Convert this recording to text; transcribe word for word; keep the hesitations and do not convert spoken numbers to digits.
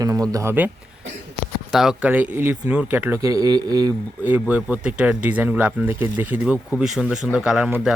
মধ্যে হবে। তাওয়াক্কালে ইলিফ নূর ক্যাটালগের এই এই এই বইয়ের প্রত্যেকটা ডিজাইনগুলো আপনাদেরকে দেখিয়ে দিব। খুবই সুন্দর সুন্দর কালার মধ্যে।